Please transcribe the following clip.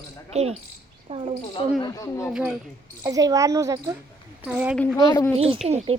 કેની? અજય વાનો જ હતો. હવે આગળ વાડું મોટું.